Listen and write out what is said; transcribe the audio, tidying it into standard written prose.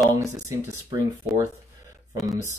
Songs that seem to spring forth from